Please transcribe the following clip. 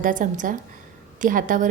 चमचा ती हातावर.